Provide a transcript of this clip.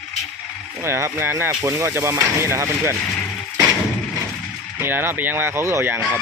นี่ครับงานหน้าฝนก็จะประมาณนี้แหละครับเพื่อนๆ นี่แหละเนาะเป็นยังว่าเขาคือเอายางเขา